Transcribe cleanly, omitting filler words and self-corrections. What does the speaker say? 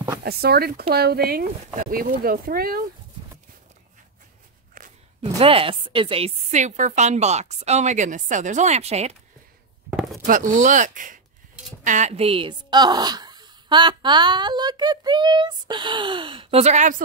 Assorted clothing that we will go through. This is a super fun box. Oh my goodness. So there's a lampshade, but look at these. Oh, look at these. Those are absolutely